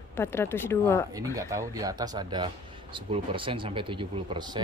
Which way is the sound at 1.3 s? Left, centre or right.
Centre.